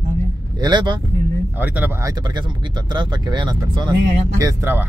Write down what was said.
Él es, va. Ahorita ahí te parqueas un poquito atrás para que vean las personas que es trabajar.